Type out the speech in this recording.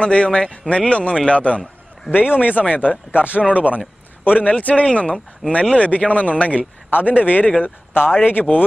ദൈവമേ നെല്ലൊന്നുമില്ലാത്തതെന്ന്. ദൈവം ഈ സമയത്ത് കർഷകനോട് പറഞ്ഞു, ഒരു നെൽച്ചെടിയിൽ നിന്നും നെല്ല് ലഭിക്കണമെന്നുണ്ടെങ്കിൽ അതിന്റെ വേരുകൾ താഴേക്ക്.